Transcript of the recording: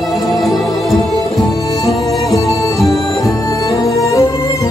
(no speech)